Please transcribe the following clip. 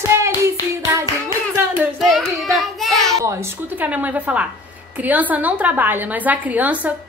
Felicidade, muitos anos de vida. Ó, escuta o que a minha mãe vai falar. Criança não trabalha, mas a criança